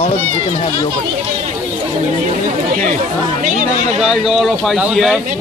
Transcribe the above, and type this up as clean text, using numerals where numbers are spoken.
You can have yogurt. Okay. These are the guys all of ICF.